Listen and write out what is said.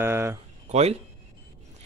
coil.